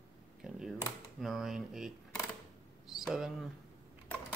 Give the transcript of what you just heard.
Can do 9, 8, 7.